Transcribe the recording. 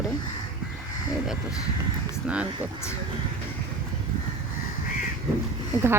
এই দেখো স্নান করছে। ঘাট।